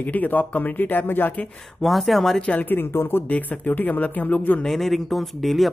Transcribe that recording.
ठीक है। तो आप कम्युनिटी टैब में जाके वहां से हमारे चैनल की रिंगटोन को देख सकते हो, ठीक है। मतलब कि हम लोग जो नए नए रिंगटोन्स डेली।